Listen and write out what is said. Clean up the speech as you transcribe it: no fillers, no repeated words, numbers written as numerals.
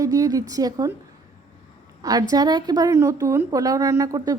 দিয়ে দিচ্ছি এখন। আর যারা একেবারে নতুন পোলাও রান্না করতে